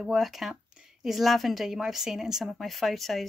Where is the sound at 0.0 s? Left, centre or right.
Centre.